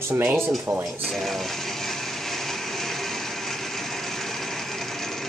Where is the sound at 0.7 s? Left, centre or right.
Right.